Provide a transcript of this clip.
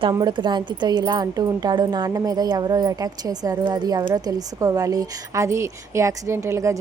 తమ్ముడు క్రాంతితో ఇలా అంటూ ఉంటాడు. నాన్న మీద ఎవరో అటాక్ చేశారు. అది ఎవరో తెలుసుకోవాలి. అది యాక్సిడెంటల్గా.